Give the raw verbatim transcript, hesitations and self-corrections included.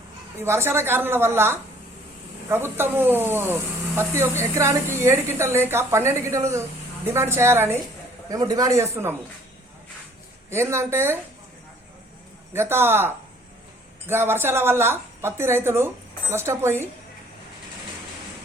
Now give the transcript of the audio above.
ఈ వర్షాల కారణాల వల్ల ప్రభుత్వము పత్తి ఒక ఎకరానికి ఏడు క్వింటల్ లేక పన్నెండు క్వింటలు డిమాండ్ చేయాలని మేము డిమాండ్ చేస్తున్నాము. ఏంటంటే గత గ- వర్షాల వల్ల పత్తి రైతులు నష్టపోయి.